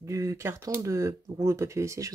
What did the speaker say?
Du carton de rouleau de papier WC, je